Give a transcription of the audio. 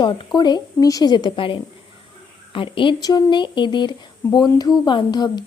চট করে মিশে যেতে পারেন। আর এর জন্যে এদের বন্ধু বান্ধব।